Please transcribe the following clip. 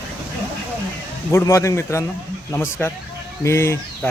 Good morning मित्रांनो, नमस्कार. मी.